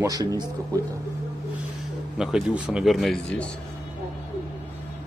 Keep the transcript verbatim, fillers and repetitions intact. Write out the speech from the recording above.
Машинист какой-то находился, наверное, здесь.